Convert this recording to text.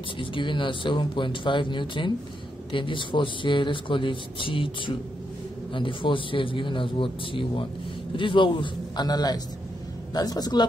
Is given as 7.5 Newton. Then this force here, let's call it T2, and the force here is given as what? T1. So this is what we've analyzed. Now this particular